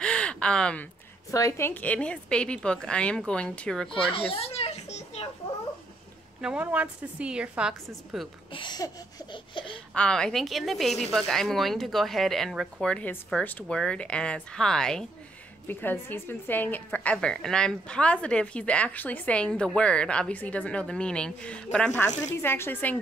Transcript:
So I think in his baby book, I am going to record his... No one wants to see your fox's poop. I think in the baby book, I'm going to go ahead and record his first word as hi, because he's been saying it forever. And I'm positive he's actually saying the word. Obviously, he doesn't know the meaning, but I'm positive he's actually saying